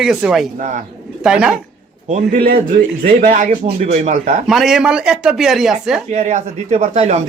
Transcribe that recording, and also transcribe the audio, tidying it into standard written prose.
গেছে ভাই। না। তাই না? ফোন দিলে যেই ভাই আগে ফোন দিব এই মালটা। মানে এই মাল একটা পেয়ারই আছে। পেয়ারে আছে, দ্বিতীয়বার চাইলে আমি।